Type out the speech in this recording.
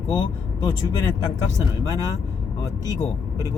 또 주변의 땅값은 얼마나 뛰고 그리고.